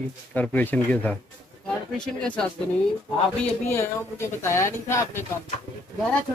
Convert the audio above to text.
Corporation के साथ? Corporation के साथ तो नहीं, अभी अभी आया हूँ, मुझे बताया नहीं था आपने कल।